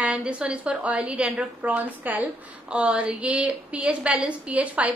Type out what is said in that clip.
And this one is for oily dandruff prone scalp. और ये pH balance pH 5.